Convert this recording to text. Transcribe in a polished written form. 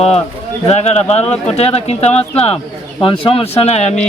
জায়গাটা 12 লক্ষ টাকা কিনতাম আসলাম, কোন সমস্যা নাই আমি।